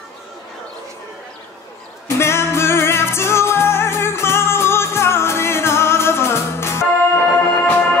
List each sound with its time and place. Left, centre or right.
2.0 s music: left